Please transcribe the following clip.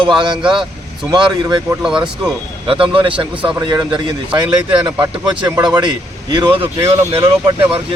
భాగంగా సుమారు 20 కోట్ల వరకు గతంలోనే శంకుస్థాపన చేయడం జరిగింది. ఫైనల్ అయితే ఆయన పట్టుకొచ్చి ఎంబడబడి ఈ రోజు కేవలం నెలలోపట్నే వర్క్.